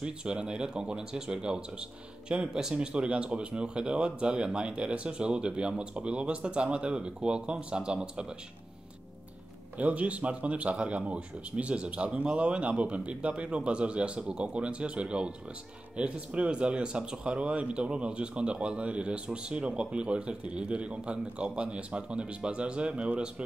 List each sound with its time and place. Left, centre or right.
0.0 s speech: right
9.8 s a man's voice: right